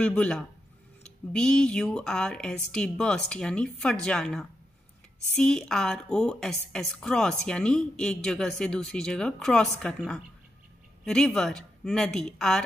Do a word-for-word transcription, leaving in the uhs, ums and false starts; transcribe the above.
बुलबुला। B U R S T burst यानी फट जाना। C R O S S cross यानी एक जगह से दूसरी जगह क्रॉस करना। रिवर नदी, आर।